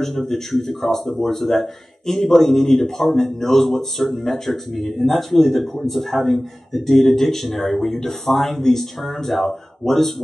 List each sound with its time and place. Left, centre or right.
0.0 s speech: centre